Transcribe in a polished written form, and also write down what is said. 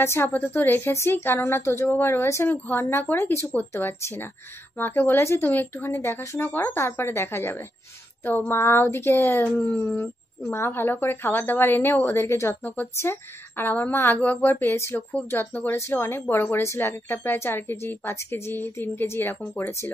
কাছে আপাতত রেখেছি, কেননা তোজো বাবা রয়েছে, আমি ঘর না করে কিছু করতে পারছি না। মাকে বলেছি তুমি একটুখানি দেখাশোনা করো, তারপরে দেখা যাবে। তো মা ওদিকে মা ভালো করে খাবার দাবার এনে ওদেরকে যত্ন করছে। আর আমার মা আগেও একবার পেয়েছিল, খুব যত্ন করেছিল, অনেক বড় করেছিল, এক একটা প্রায় 4 KG 5 KG 3 KG এরকম করেছিল।